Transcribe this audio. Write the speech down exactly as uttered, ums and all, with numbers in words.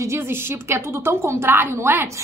De desistir, porque é tudo tão contrário, não é?